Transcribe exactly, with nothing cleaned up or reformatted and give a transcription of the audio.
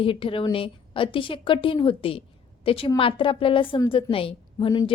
हे ठरवणे अतिशय कठीण होते. त्याची मात्रा आपल्याला समजत नाही. म्हणून.